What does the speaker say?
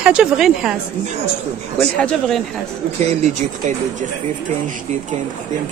حاجة vrai نحاس. نحاس. كل حاجة vrai نحاس. وكاين اللي يجي ثقيل، اللي يجي خفيف، كاين جديد، كاين قديم.